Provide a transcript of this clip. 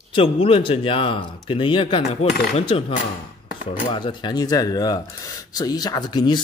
这无论真假，跟恁爷干的活都很正常。说实话，这天气再热，这一下子给你。